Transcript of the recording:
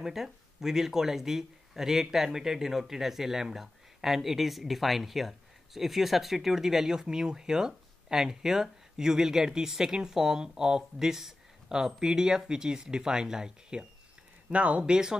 We will call as the rate parameter, denoted as a lambda, and it is defined here. So if you substitute the value of mu here and here, you will get the second form of this PDF, which is defined like here. Now based on